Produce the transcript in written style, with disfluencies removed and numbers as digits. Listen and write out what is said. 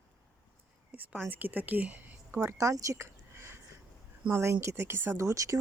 Іспанський такий квартальчик, маленькі такі садочки.